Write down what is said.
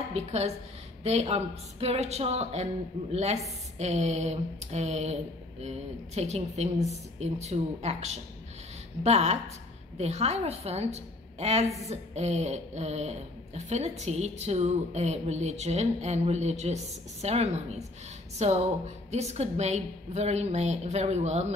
Because they are spiritual and less taking things into action. But the Hierophant has a affinity to religion and religious ceremonies. So this could very well.